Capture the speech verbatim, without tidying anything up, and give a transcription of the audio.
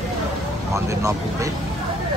मन्दिर नपुग्दै।